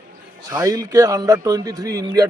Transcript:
সাহিলকে under 23 India.